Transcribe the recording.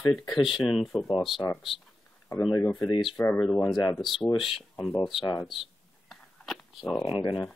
FitCushion football socks. I've been looking for these forever, the ones that have the swoosh on both sides. So I'm gonna